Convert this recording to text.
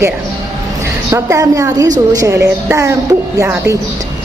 ခဲ့တာနော်။တံမြာသီးဆိုလို့ရှိရင်လေတံပုရာသီး။